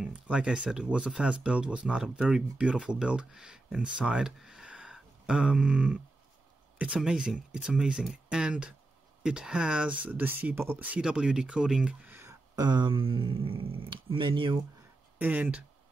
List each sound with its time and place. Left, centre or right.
0.0 s speech: centre